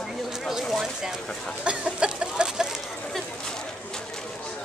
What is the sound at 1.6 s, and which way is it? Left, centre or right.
Chicken, right.